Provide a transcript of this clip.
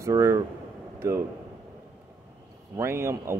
Observe the Ram.